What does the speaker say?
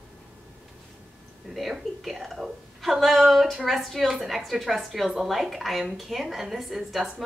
There we go. Hello, terrestrials and extraterrestrials alike. I am Kim, and this is Dust.